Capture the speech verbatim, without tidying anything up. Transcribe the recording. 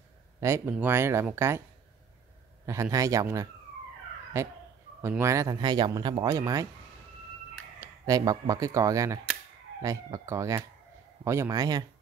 Đấy, mình ngoai nó lại một cái là thành hai dòng nè. Đấy, mình ngoai nó thành hai dòng, mình hãy bỏ vào máy. Đây, bật bật cái cò ra nè. Đây, bật cò ra, bỏ vào máy ha.